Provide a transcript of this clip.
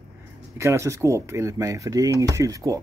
Det kallas för skåp enligt mig, för det är inget kylskåp.